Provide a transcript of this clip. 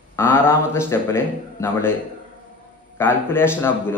ആറാമത്തെ സ്റ്റെപ്പിൽ നമ്മൾ കാൽക്കുലേഷൻ ഓഫ്.